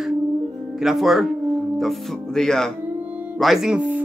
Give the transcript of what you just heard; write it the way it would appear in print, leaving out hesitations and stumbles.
Get up for the rising.